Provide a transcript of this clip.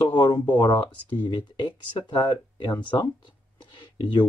Så har hon bara skrivit x här ensamt. Jo.